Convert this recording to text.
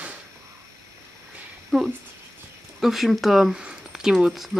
Ну, в общем-то, таким вот.